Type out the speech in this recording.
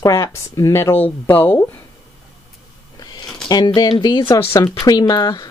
Scraps metal bow. And then these are some Prima